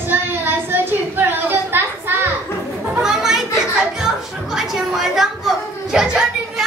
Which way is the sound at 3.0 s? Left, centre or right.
Centre.